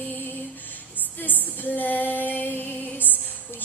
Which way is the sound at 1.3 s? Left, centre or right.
Left.